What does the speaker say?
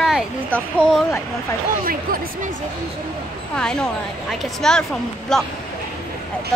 Right, this is the whole like 154. Oh my god, the smell is getting stronger. I know, right? I can smell it from block. Like